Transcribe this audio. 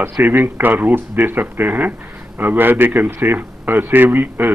Saving का root दे सकते हैं, where they can save.